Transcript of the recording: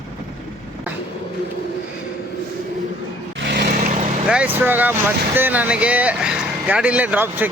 Guys, ಇವಾಗ ಮತ್ತೆ ನನಗೆ ಗಾಡಿಲೇ ಡ್ರಾಪ್.